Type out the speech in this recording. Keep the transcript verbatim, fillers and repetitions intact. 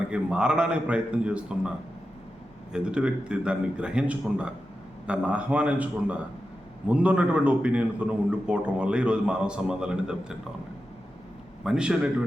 మారడానికి ప్రయత్నం చేస్తున్న ఎదుటి వ్యక్తి దాన్ని గ్రహించకుండా, దాన్ని ఆహ్వానించకుండా ముందున్నటువంటి ఒపీనియన్తోనే ఉండిపోవటం వల్ల ఈరోజు మానవ సంబంధాలన్నీ దెబ్బతింటా ఉన్నాయి. మనిషి అనేటువంటి.